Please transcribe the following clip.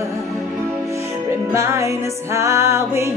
Remind us how we